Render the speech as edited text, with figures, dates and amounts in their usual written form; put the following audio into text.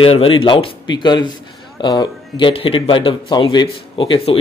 Very loud speakers get hit by the sound waves. Okay, so